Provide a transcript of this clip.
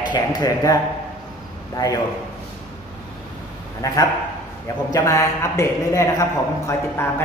แขนเขินก็ได้อยู่ นะครับ เดี๋ยวผมจะมาอัปเดตเรื่อยๆนะครับผมคอยติดตามกัน